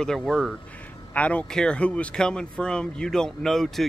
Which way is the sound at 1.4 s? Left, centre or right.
Centre.